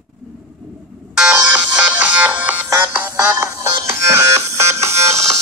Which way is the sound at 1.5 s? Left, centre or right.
Centre.